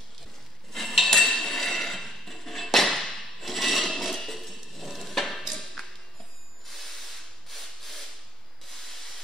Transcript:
(no speech)